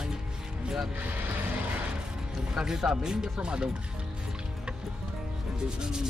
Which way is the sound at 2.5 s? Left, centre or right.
Centre.